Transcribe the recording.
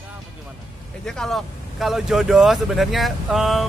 Apa gimana? Kayaknya kalau jodoh sebenarnya.